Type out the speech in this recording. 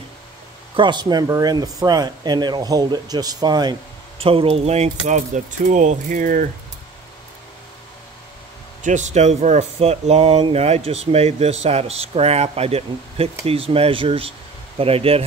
Crossmember in the front and it'll hold it just fine. Total length of the tool here, just over a foot long. Now I just made this out of scrap. I didn't pick these measures, but I did